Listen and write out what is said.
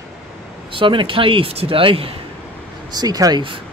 So I'm in a cave today. Sea cave.